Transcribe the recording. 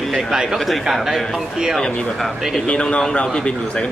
ไกลๆก็คือการได้ท่องเที่ยว ก็ยังมีแบบ ได้เห็น พี่ๆน้องๆเราที่บินอยู่สายการ